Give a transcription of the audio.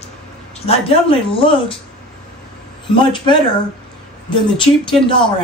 So that definitely looks much better than the cheap $10